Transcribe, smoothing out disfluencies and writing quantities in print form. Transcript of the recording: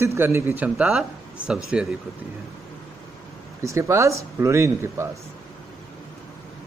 करने की क्षमता सबसे अधिक होती है। किसके पास? फ्लोरीन के पास।